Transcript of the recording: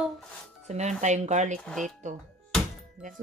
So, meron tayong garlic dito.